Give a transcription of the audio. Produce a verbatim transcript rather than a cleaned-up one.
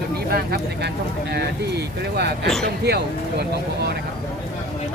จุดนี้บ้างครับในการท่องเอ่อที่เขาเรียกว่าการท่องเที่ยวส่วนของผอนะครับ